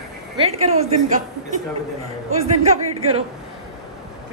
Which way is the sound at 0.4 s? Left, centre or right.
Centre.